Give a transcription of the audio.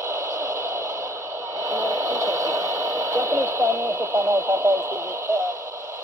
Japanese Prime Minister Sanae Takaichi.